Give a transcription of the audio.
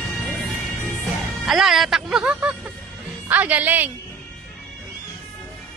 Ala, natakbo. Ah, galing.